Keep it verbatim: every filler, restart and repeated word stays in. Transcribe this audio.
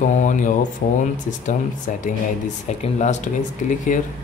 On your phone system setting, guys, this second last guys, click here.